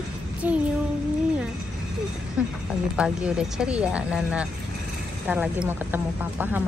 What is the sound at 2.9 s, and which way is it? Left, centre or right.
A child's voice, centre.